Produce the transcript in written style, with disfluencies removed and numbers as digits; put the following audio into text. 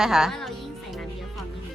ค่ะ ว่าเรายิ่งใส่น้ำเยอะฟองยิ่ง